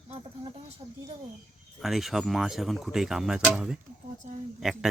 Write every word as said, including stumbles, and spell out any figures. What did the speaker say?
আর এই সব মাছ এখন খুঁটে গামলায় তোলা হবে। একটা।